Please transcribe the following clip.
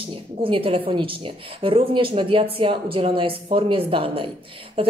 Głównie telefonicznie. Również mediacja udzielona jest w formie zdalnej.